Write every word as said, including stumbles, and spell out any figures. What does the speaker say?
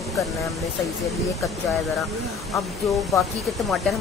करना है हमने सही से, अभी ये कच्चा है ज़रा। अब जो बाकी के टमाटर।